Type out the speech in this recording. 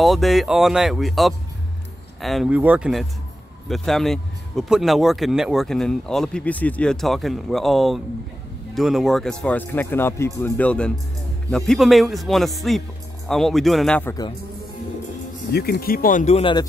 All day, all night, we up and we working it. The family, we're putting our work in networking, and all the PPC here talking, we're all doing the work as far as connecting our people and building. Now, people may want to sleep on what we're doing in Africa. You can keep on doing that if